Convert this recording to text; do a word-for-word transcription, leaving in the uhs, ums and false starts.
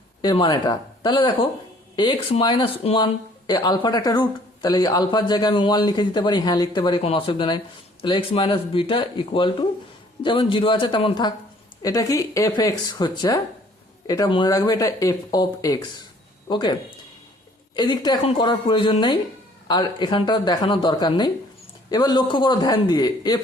এর মানেটা। তাহলে দেখো, x minus one, এ আলফাটা একটা রুট, তাহলে এই আলফার জায়গায় আমি ওয়ান লিখে দিতে পারি। হ্যাঁ, লিখতে পারি, কোনো অসুবিধা নাই। তাহলে x minus beta equal to যেমন জিরো আছে তেমন থাক। এটা কি এফ এক্স হচ্ছে, হ্যাঁ? এটা মনে রাখবে, এটা F of x, ওকে। এদিকটা এখন করার প্রয়োজন নেই, আর এখানটা দেখানোর দরকার নেই। এবার লক্ষ্য করো ধ্যান দিয়ে, এফ।